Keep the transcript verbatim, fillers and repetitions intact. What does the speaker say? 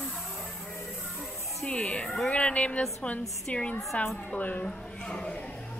Let's see. We're gonna name this one Steering South Blue.